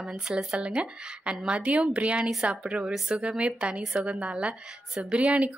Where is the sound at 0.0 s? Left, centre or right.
Centre.